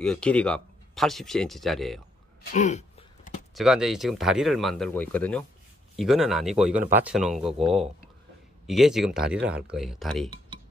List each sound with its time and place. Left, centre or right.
0.0 s speech: centre
2.5 s a sound: left
3.5 s speech: centre